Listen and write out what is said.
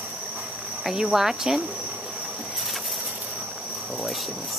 Are you watching? Oh, I shouldn't.